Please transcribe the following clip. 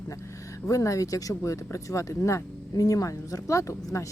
Ви навіть якщо будете працювати на мінімальну зарплату в нашій